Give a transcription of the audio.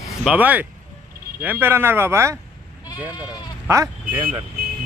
బాబాయ్ ఏం పేరు అన్నారు బాబాయ్? దేవేందర్. ఆ? దేవేందర్.